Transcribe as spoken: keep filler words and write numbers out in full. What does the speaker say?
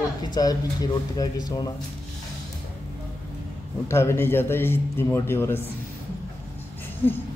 की चाय पी के रोटी खा के सोना, उठा भी नहीं जाता ये इतनी मोटी औरत से।